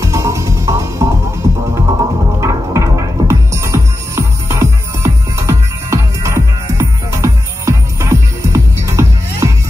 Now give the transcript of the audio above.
(no speech)